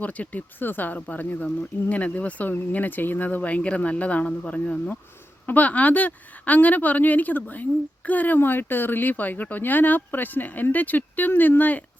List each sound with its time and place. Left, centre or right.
0.0 s speech: left
8.4 s speech: left